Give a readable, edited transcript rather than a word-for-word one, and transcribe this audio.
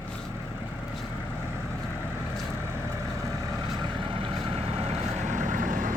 (no speech)